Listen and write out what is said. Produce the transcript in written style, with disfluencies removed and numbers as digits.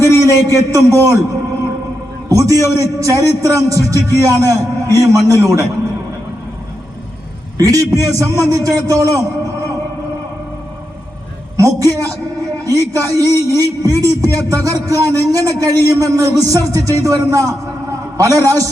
നഗരിയിലേക്ക് എത്തുമ്പോൾ പുതിയൊരു ചരിത്രം സൃഷ്ടിക്കുകയാണ് ഈ മണ്ണിലൂടെ. PDPയെ സംബന്ധിച്ചിടത്തോളം മുഖ്യ ഈ PDPയെ തകർക്കാൻ എങ്ങനെ കഴിയുമെന്ന് റിസർച്ച് ചെയ്തു വരുന്ന പല.